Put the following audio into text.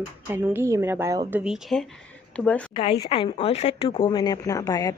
पहनूंगी। ये मेरा abaya of the week है। तो बस guys, I am all set to go. मैंने अपना अबाया।